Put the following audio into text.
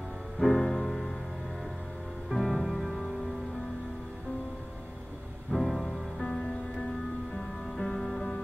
(no speech)